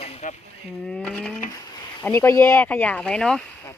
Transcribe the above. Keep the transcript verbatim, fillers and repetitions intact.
ครับ อืมอันนี้ก็แยกขยะไว้เนาะ ครับ